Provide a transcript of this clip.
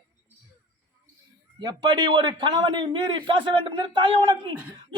எப்படி ஒரு கணவனை மீறி பேச வேண்டும் நிறுத்தாயோ உனக்கு.